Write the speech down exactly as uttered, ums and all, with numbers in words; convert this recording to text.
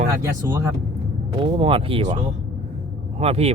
หาดยาสูครับ โอ้มาฮอดพี่บ่ ฮอดพี่